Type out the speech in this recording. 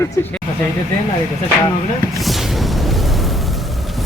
আচ্ছা, এটা দেন আর এটা হবে না।